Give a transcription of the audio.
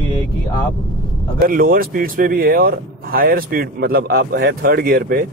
ये है कि आप अगर लोअर स्पीड्स पे भी है और हायर स्पीड, मतलब आप है थर्ड गियर पे।